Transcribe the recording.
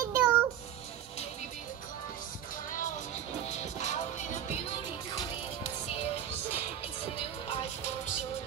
Baby, be the class clown. I'll be the beauty queen in tears. It's a new art form, so.